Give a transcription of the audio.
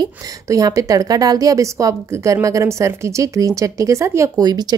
तो यहाँ पे तड़का डाल दिया। अब इसको आप गर्मा गर्म सर्व कीजिए ग्रीन चटनी के साथ या कोई भी चटनी।